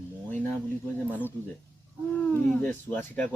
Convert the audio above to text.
মইনা বুলি কয় যে মানুহটো যে, এই যে চোৱা চিতা।